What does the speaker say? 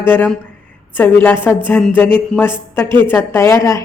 गरम चवीला असा झणझणीत मस्त ठेचा तयार आहे.